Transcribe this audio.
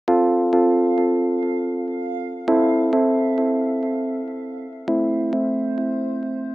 (no speech)